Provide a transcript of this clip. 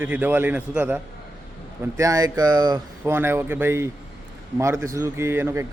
દવા લઈને સૂતા હતા, પણ ત્યાં એક ફોન આવ્યો કે ભાઈ, મારુતિ સુઝુકી એનો કંઈક.